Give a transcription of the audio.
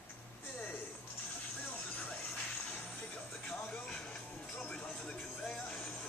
Hey, build the crane, pick up the cargo, drop it onto the conveyor.